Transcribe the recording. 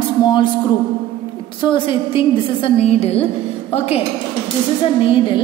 Small screw. So say think this is a needle. Okay, if this is a needle.